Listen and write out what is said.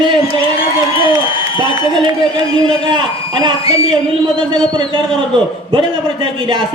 सगळ्यांना सांगतो, बाकीचं लय डोक्यात घेऊ नका. आणि आता मी एमएल मतदारसंघात प्रचार करतो, बरं का? प्रचार केले असं.